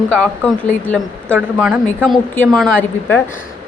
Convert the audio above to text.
உங்கள் அக்கௌண்ட்டில் இதில் தொடர்பான மிக முக்கியமான அறிவிப்பை.